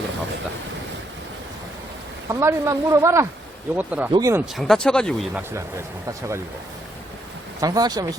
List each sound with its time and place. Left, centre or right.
2.3 s speech: centre
4.5 s speech: centre
5.4 s speech: centre
7.6 s speech: centre